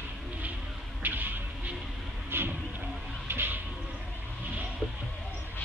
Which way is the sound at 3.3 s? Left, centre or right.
Right.